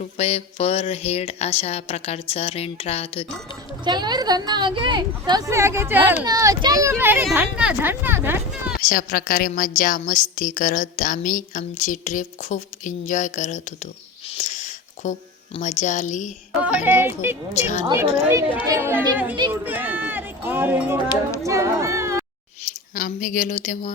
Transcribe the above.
रुपये पर हेड अशा प्रकारचा रेंट राहत होता. चल मेरे धन्ना, आगे, सबसे आगे चल. चल मेरे धन्ना, धन्ना, धन्ना. अशा प्रकारे मज्जा मस्ती करत आम्ही आमची ट्रिप खूप एन्जॉय करत होतो. खूप मजा आली आणि खूप छान वाटलं. आम्ही गेलो तेव्हा.